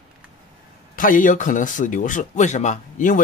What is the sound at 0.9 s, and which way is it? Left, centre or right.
Speech, left.